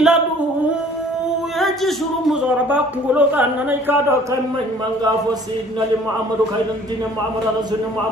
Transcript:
Ladu ye ji suru musokɔrɔba kunkolo kan nana i k'a dɔn ka maɲuman k'a fɔ Seyidina Ali Muhamadu ka diinɛ Muhamadu ala sunna.